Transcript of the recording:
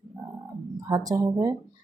ভাজা হবে।